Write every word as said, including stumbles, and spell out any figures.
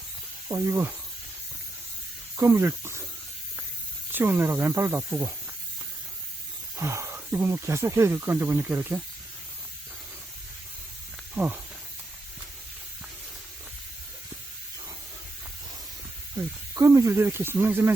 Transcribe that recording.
어, 이거 거미줄 치우느라 왼팔도 아프고, 아, 이거 뭐 계속 해야 될 건데 보니까 이렇게 어 거미줄 이렇게 신경 쓰면.